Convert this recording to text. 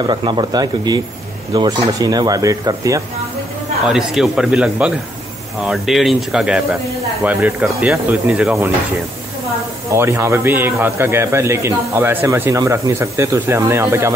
रखना पड़ता है क्योंकि जो वॉशिंग मशीन है वाइब्रेट करती है। और इसके ऊपर भी लगभग 1.5 इंच का गैप है, वाइब्रेट करती है, तो इतनी जगह होनी चाहिए। और यहाँ पे भी एक हाथ का गैप है, लेकिन अब ऐसे मशीन हम रख नहीं सकते, तो इसलिए हमने यहाँ पे क्या